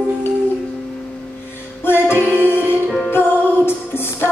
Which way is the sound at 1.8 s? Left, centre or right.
Left.